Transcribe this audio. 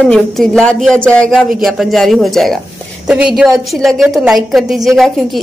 नियुक्ति ला दिया जाएगा, विज्ञापन जारी हो जाएगा। तो वीडियो अच्छी लगे तो लाइक कर दीजिएगा, क्योंकि।